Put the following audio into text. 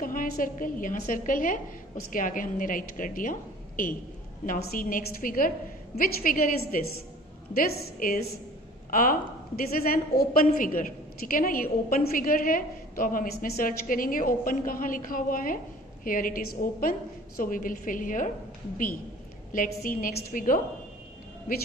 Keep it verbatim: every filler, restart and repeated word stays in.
कहाँ है सर्कल? यहाँ सर्कल है, उसके आगे हमने राइट कर दिया A. Now see next figure. Which figure is this? This is a this is an open figure. ठीक है ना, ये ओपन फिगर है, तो अब हम इसमें सर्च करेंगे ओपन कहाँ लिखा हुआ है। Here it is open, so we will fill here B. Let's see next figure. Which